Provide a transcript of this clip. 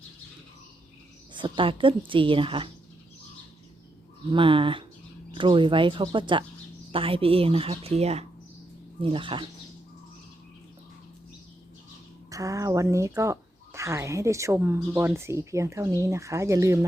สตาร์เกิลจีนะคะ มา โรยไว้เขาก็จะตายไปเองนะคะเพลี้ย นี่แหละค่ะ ค่ะวันนี้ก็ถ่ายให้ได้ชมบอนสีเพียงเท่านี้นะคะ อย่าลืม